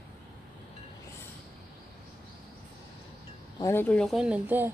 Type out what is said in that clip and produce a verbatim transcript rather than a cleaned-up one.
안 해주려고 했는데.